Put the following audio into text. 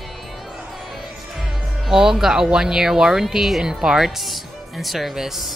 All got a 1-year warranty in parts and service.